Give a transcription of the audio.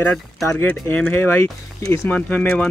मेरा target M है भाई कि इस मंथ में मैं